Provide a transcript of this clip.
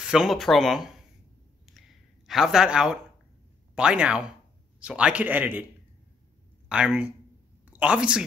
Film a promo, have that out by now so I could edit it. I'm obviously